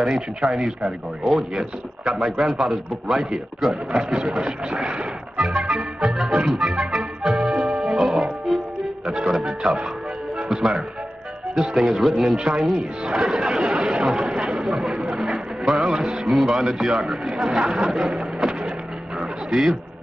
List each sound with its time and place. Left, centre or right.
0.0 s speech: centre
5.7 s music: centre
9.0 s music: centre
9.3 s speech: centre
10.5 s music: centre
11.6 s speech: centre
14.0 s a sound: centre
16.3 s speech: centre